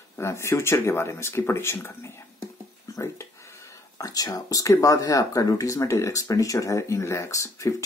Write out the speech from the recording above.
Future के बारे में इसकी प्रेडिक्शन करनी है, राइट। अच्छा, उसके बाद है आपका एडवर्टीजमेंट एक्सपेंडिचर है इन लैक्स।